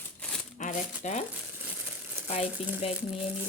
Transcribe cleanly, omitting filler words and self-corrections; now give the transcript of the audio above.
আর একটা piping bag নিয়ে নিলাম।